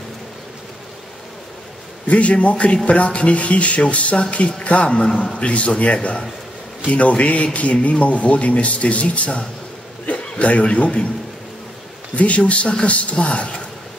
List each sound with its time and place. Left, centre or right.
2.0 s a man's voice: left
12.2 s speech: left